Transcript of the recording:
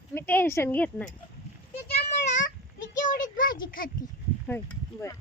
मी tension घेत नाही. त्याच्यामुळं मी तेवढीच भाजी खाते. होय, बर.